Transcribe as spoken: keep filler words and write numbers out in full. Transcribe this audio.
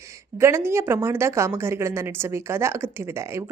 ಗಣನೀಯ ಪ್ರಮಾಣದ ಕಾಮಗಾರಿಗಳನ್ನು ನಡೆಸಬೇಕಾದ ಅಗತ್ಯವಿದೆ. ಇವುಗಳ.